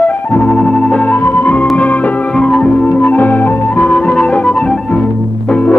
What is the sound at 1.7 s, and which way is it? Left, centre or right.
Organ, left.